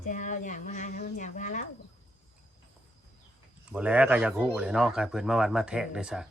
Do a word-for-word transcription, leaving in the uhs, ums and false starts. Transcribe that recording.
จะเราอยากมาหาเราอยากมาหาเรา บ่แล้วก็อยากฮู้เลยเนาะใครเพิ่นมาวัดมาแทกได้ซะ.